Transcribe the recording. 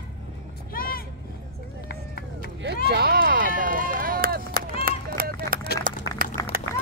Good job.